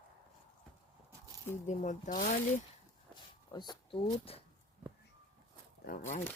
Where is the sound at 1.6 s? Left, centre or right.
Left.